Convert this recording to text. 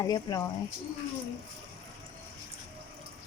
เรียบร้อย